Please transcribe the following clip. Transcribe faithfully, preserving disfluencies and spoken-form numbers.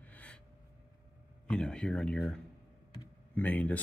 You know, here on your main display.